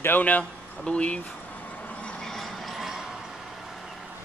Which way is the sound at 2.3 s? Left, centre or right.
Centre.